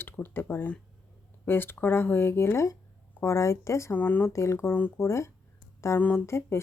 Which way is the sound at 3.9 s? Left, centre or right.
Left.